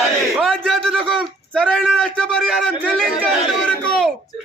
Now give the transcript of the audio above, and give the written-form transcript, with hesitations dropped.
బాధ్యతలకు సరైన నష్టపరిహారం చెల్లించేంత వరకు.